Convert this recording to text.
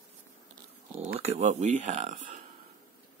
Look at what we have.